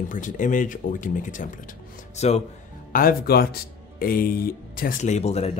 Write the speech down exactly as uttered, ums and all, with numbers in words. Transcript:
Print an image or we can make a template. So I've got a test label that I